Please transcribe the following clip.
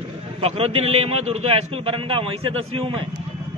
Fakhruddin Ali Ahmad Urdu high school Barangaon, वहीं से 10वीं हूँ मैं।